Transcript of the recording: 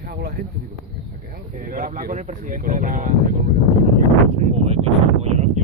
La gente, digo, ¿por qué se ha quejado? He hablado con el presidente de la.